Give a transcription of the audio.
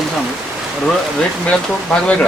सांगू, रेट मिळेल तो भाग वेगळा.